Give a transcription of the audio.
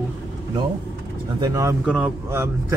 No, and then I'm gonna.